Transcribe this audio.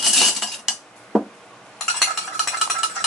(no speech)